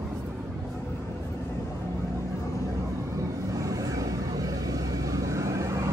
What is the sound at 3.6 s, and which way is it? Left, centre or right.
Vehicle, right.